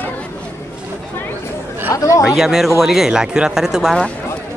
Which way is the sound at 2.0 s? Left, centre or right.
Left.